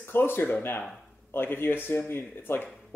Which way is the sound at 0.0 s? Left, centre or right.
Left.